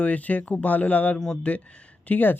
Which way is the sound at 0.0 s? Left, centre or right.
Left.